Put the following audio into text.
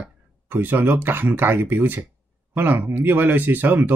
賠上咗尷尬嘅表情。可能呢位女士想唔到。